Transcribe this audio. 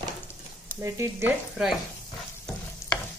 Let it get fried.